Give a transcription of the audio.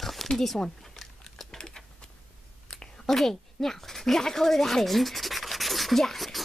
This one. Okay, now we gotta color that in. Yeah.